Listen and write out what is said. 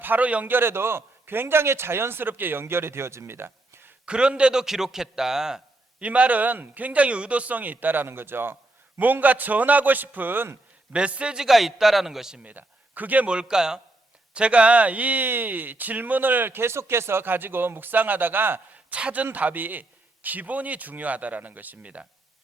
바로 연결해도 굉장히 자연스럽게 연결이 되어집니다. 그런데도 기록했다. 이 말은 굉장히 의도성이 있다라는 거죠. 뭔가 전하고 싶은 메시지가 있다라는 것입니다. 그게 뭘까요? 제가 이 질문을 계속해서 가지고 묵상하다가 찾은 답이 기본이 중요하다라는 것입니다.